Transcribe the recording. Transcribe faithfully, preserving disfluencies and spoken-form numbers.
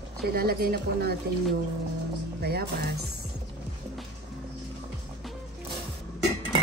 So, ilalagay na po natin yung bayabas.